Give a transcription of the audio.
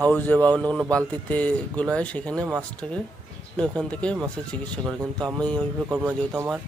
হাউজে বা অন্য কোনো বালতিতে গোলায় সেখানে মাছটাকে ওখান থেকে মাছের চিকিৎসা করে। কিন্তু আমি ওইভাবে করবো না, যেহেতু আমার।